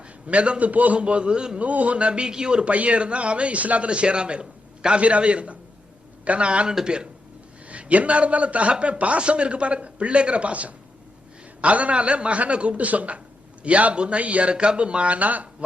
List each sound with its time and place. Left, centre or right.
0.3 s a man's voice: right
0.9 s a man's voice: right
1.5 s a man's voice: right
7.7 s a man's voice: right
14.5 s a man's voice: right